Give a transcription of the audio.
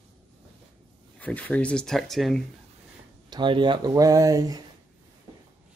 Fridge freezer's tucked in, tidy out the way.